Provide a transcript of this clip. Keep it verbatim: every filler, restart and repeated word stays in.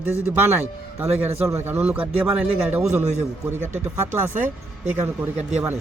দিয়ে যদি বানাই তাহলে গাড়ি চলবে না, কারণ অন্য কাঠ দিয়ে বানাইলে গাড়িটা ওজন হয়ে যাবে। কড়ি কাঠটা একটু পাতলা আছে, এই কারণে কড়ি কাঠ দিয়ে বানাই।